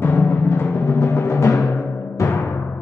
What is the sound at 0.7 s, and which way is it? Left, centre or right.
Music, left.